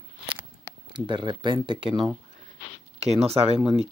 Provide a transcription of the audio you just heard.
De repente que no sabemos ni.